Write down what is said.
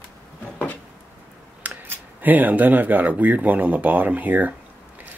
And then I've got a weird one on the bottom here.